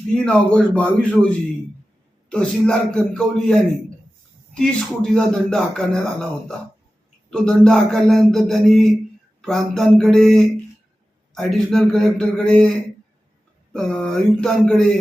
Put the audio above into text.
3 August 22 रोजी तहसीलदार कणकवली यांनी 30 कोटीचा दंड आकारण्यात आला होता. तो दंड आकारल्यानंतर त्यांनी प्रांतांकडे, ॲडिशनल कलेक्टरकडे, आयुक्तांकडे.